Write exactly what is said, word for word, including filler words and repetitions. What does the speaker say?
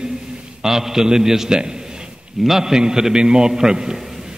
After Lydia's death. Nothing could have been more appropriate.